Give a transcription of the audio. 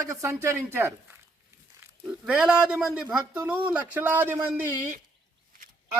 సంచరించారు. వేలాది మంది భక్తులు, లక్షలాది మంది.